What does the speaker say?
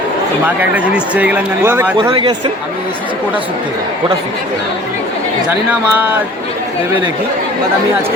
তো মাকে একটা জিনিস চেয়ে গেলাম, জানি না কোথা থেকে এসেছেন? আমি এসেছি কোটাসুর থেকে। কোটা। জানি না মা দেবে নাকি, বাট আমি আজকে।